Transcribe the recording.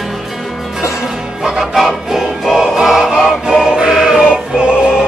Fakatapu mo Haʻa Moheofo.